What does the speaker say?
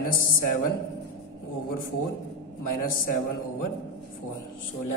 -7 over 4 minus 7 over 4. So